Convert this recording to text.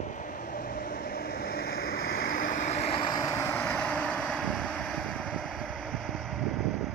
(no speech)